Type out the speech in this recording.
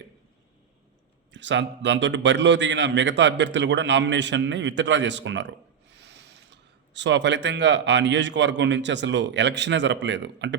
దాంతో బరిలో దిగిన మిగతా అభ్యర్థులు కూడా నామినేషన్ని విత్డ్రా చేసుకున్నారు. సో ఆ ఫలితంగా ఆ నియోజకవర్గం నుంచి అసలు ఎలక్షనే జరపలేదు. అంటే.